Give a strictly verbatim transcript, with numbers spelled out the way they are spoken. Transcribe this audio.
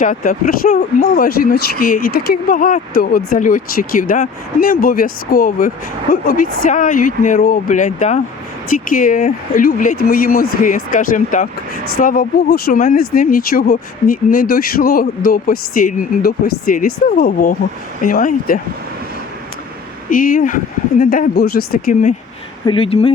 Дівчата, про що мова, жіночки? І таких багато от зальотчиків, да? Не обов'язкових, о- обіцяють, не роблять, да? Тільки люблять мої мозги, скажімо так. Слава Богу, що в мене з ним нічого ні- не дійшло до постілі, до постілі. Слава Богу, розумієте? І не дай Боже з такими людьми.